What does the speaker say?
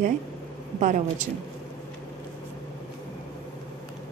12 वचन।